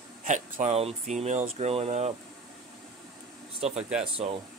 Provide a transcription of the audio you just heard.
Het clown females growing up, stuff like that. So